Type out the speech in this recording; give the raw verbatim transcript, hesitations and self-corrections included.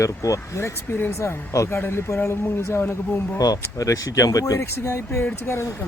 ചേർക്കുക. ഇതൊരു എക്സ്പീരിയൻസ് ആണ്. ഈ കടലിൽ ഇപ്പോൾ ഒരാൾ മുങ്ങി ചാവാനൊക്കെ പോകുമ്പോൾ ആ, രക്ഷിക്കാൻ പറ്റും. പോയി രക്ഷിക്കാൻ ഈ പേടിച്ച് കരയി നിൽക്കണം.